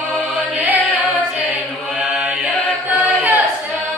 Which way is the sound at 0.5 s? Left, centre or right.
Right.